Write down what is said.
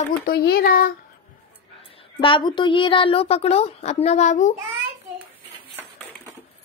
बाबू तो ये रहा, बाबू तो ये रहा, लो पकड़ो अपना बाबू।